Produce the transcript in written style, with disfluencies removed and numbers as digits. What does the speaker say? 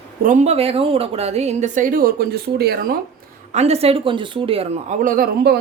ரொம்ப வேகவும் விடக்கூடாது. இந்த சைடு ஒரு கொஞ்சம் சூடு ஏறணும், அந்த சைடு கொஞ்சம் சூடு ஏறணும், அவ்வளோதான். ரொம்ப.